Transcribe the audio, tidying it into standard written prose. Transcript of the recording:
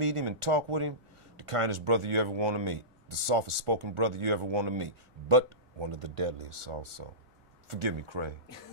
Meet him and talk with him, the kindest brother you ever want to meet, the softest spoken brother you ever want to meet, but one of the deadliest also. Forgive me, Craig.